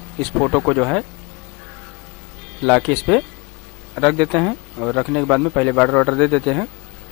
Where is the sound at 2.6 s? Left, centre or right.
Centre.